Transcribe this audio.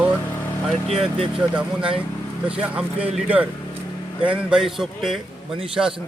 RTA अध्यक्ष दामू नाईक, तशें आमचे लिडर दयानंदभाई सोपटे, मनीषा.